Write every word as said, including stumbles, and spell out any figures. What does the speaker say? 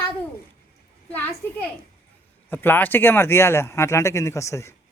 కాదు, ప్లాస్టికే. ప్లాస్టికే మరి తీయాలి, అట్లా అంటే కిందికి వస్తుంది.